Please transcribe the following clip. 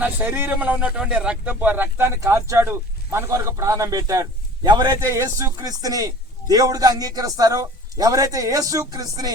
శరీరంలో ఉన్నటువంటి రక్తాన్ని కార్చాడు, మన కొరకు ప్రాణం పెట్టాడు. ఎవరైతే యేసుక్రీస్తుని దేవుడిగా అంగీకరిస్తారో, ఎవరైతే యేసుక్రీస్తుని